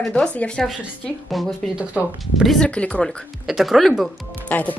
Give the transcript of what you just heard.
Видоса, я вся в шерсти. Ой, господи, это кто? Призрак или кролик? Это кролик был? А, это